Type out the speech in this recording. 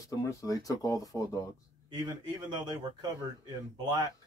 So they took all the 4 dogs. Even though they were covered in black.